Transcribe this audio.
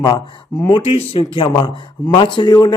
મોટી સંખ્યામાં માછલીઓના.